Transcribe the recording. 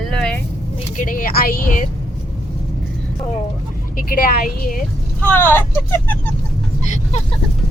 चाललोय. इकडे आई आहेत. हो, इकडे आई आहेत.